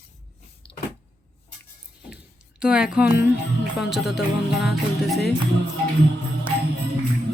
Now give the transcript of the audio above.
তো এখন পঞ্চতত্ত্ব বন্দনা চলতেছে।